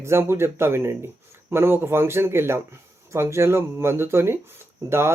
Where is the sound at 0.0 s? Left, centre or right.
Right.